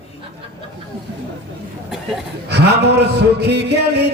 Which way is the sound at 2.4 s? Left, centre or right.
Right.